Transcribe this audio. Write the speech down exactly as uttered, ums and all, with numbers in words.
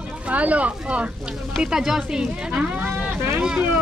Palo. Oh, Tita Josie. Ah, Thank you.